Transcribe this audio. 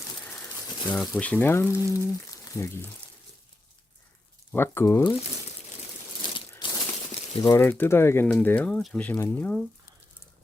자, 보시면 여기 왁굿 이거를 뜯어야겠는데요. 잠시만요.